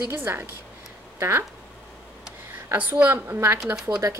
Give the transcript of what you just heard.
Zigue-zague, tá? A sua máquina for